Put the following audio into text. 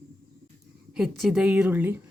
ಹೆಚ್ಚಿದ ಈರುಳ್ಳಿ.